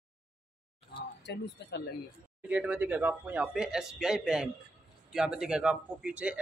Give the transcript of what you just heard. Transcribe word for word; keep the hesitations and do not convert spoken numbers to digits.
हाँ चलो उस पर चल लेंगे। गेट में दिखेगा आपको यहाँ पे S B I bank, तो यहाँ पे दिखेगा आपको पीछे।